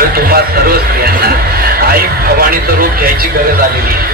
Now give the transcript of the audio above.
तुम्हा सर्व स्त्रियांना आई भवानीचं रूप घ्यायची गरज आलेली आहे.